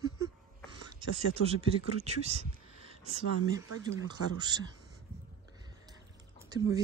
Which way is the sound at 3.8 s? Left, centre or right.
Centre.